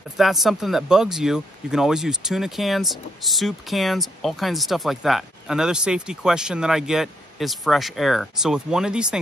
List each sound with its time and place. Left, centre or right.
0.2 s speech: centre